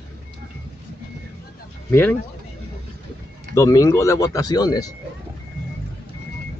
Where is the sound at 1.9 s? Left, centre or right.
Centre.